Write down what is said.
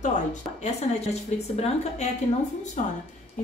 Essa Netflix branca é a que não funciona.